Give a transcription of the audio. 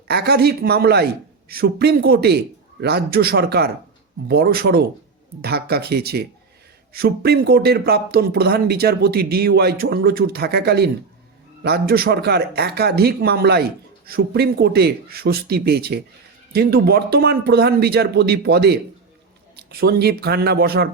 একাধিক মামলায় সুপ্রিম কোর্টে রাজ্য সরকার বড়সড় ধাক্কা খেয়েছে। সুপ্রিম কোর্টের প্রাক্তন প্রধান বিচারপতি ডিওয়াই চন্দ্রচূড় থাকাকালীন রাজ্য সরকার একাধিক মামলায় সুপ্রিম কোর্টে স্বস্তি পেয়েছে। কিন্তু বর্তমান প্রধান বিচারপতি পদে সঞ্জীব খান্না বসার